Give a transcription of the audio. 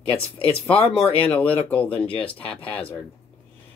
It's far more analytical than just haphazard.